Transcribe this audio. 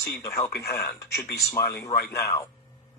Received a helping hand should be smiling right now.